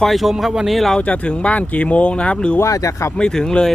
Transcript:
คอยชมครับวันนี้เราจะถึงบ้านกี่โมงนะครับ หรือว่าจะขับไม่ถึงเลย